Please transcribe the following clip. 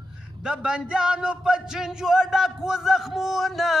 د بندیانو په چنجو ډک و زخمونه.